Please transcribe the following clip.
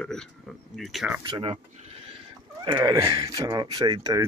Put the new caps in her. Turn her upside down.